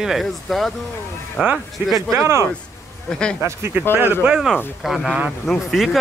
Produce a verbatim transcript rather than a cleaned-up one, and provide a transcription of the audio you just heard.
Hein, velho? Resultado. Hã? Fica de pé ou não? Você acha que fica de pé depois ou não? Fica nada. Não fica.